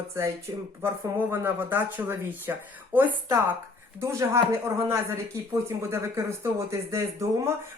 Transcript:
Цей парфумована вода чоловіча. Ось так. Дуже гарний органайзер, який потім буде використовуватись десь вдома.